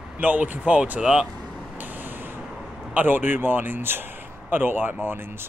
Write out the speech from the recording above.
Not looking forward to that. I don't do mornings. I don't like mornings.